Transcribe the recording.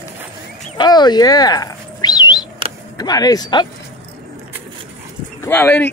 Oh, yeah. Come on, Ace. Up. Come on, lady.